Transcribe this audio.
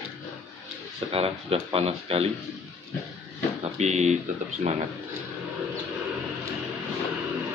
Sekarang sudah panas sekali, tapi tetap semangat.